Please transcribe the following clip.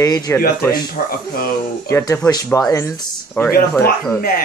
You have to input a code. You have to push buttons or you got a button mash.